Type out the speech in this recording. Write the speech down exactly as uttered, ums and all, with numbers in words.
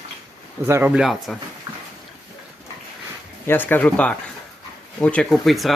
Зароблятися. Я скажу так. Лучше купити сразу.